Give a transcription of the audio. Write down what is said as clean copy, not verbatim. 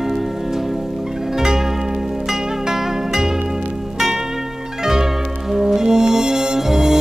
(no speech)